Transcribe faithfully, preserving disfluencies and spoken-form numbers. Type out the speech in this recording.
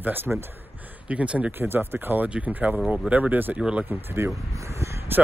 Investment. You can send your kids off to college, you can travel the world, whatever it is that you're looking to do. So.